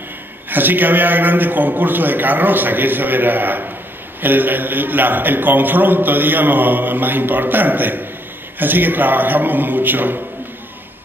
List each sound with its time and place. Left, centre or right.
0.5 s a man's voice: right